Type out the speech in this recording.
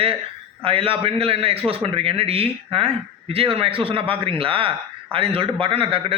எல்லா பெண்களும் என்ன எக்ஸ்போஸ் பண்ணுறீங்க, என்னடி விஜய்வர்மா எக்ஸ்போஸ் பண்ணால் பார்க்குறீங்களா அப்படின்னு சொல்லிட்டு பட்டனை டக்கு.